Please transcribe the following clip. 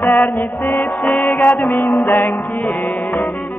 Ezernyi szépséged mindenkié.